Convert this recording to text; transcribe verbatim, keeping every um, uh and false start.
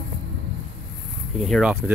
You can hear it off in the distance.